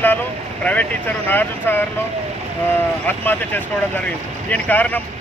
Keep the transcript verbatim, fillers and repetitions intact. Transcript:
జిల్లాలో private teacher Nagarjuna సాగర్లో ఆత్మహత్య చేసుకోవడం జరిగింది. దీనికి కారణం.